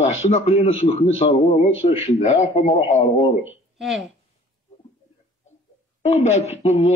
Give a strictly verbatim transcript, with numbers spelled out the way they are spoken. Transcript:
حسن قلينا الخميس غورس شدها فنروح على غورس. إيه. ومن بعد.